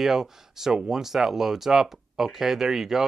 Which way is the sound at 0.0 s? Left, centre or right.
Centre.